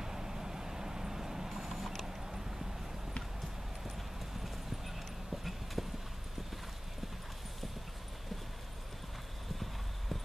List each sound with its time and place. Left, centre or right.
0.0 s vehicle: centre
1.5 s mechanisms: centre
4.8 s clip-clop: centre